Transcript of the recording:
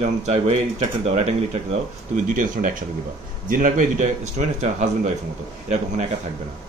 যেমন চাইবো এই ট্র্যাক্টর দাও, right angle tractor দাও, তুমি দুইটা ইনস্ট্রুমেন্ট একসাথে দিবা। জেনে রাখবে এই দুইটা ইনস্ট্রুমেন্ট একটা হাজব্যান্ড ওয়াইফের মতো, এরা কখনো একা থাকবে না।